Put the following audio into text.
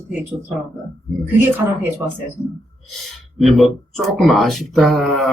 되게 좋더라고요. 그게 가장 되게 좋았어요, 저는. 근데 뭐 조금 아쉽다.